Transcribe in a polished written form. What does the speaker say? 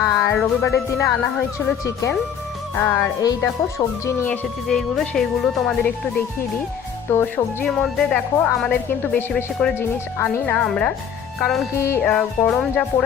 আর রবিবারের দিনে আনা হয়েছিল চিকেন। আর এই দেখো সবজি নিয়ে এসেছি যেইগুলো, সেইগুলো তোমাদের একটু দেখিয়ে দিই। তো সবজির মধ্যে দেখো আমাদের কিন্তু বেশি বেশি করে জিনিস আনি না আমরা, কারণ কি গরম যা পড়ে।